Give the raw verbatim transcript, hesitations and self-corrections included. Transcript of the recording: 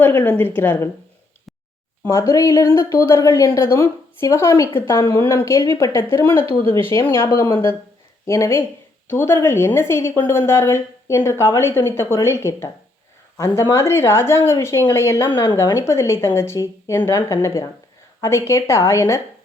வந்திருக்கிறார்கள். மதுரையிலிருந்து தூதர்கள் என்றதும் சிவகாமிக்கு தான் முன்னம் கேள்விப்பட்ட திருமண தூது விஷயம் ஞாபகம் வந்தது. எனவே தூதர்கள் என்ன செய்தி கொண்டு வந்தார்கள் என்று கவலை துணித்த குரலில் கேட்டார். அந்த மாதிரி ராஜாங்க விஷயங்களை எல்லாம் நான் கவனிப்பதில்லை தங்கச்சி என்றான் கண்ணபிரான். அதை கேட்ட ஆயனர்.